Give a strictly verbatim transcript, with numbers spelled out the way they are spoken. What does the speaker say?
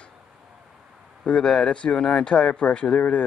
Look at that, F Z oh nine tire pressure, there it is.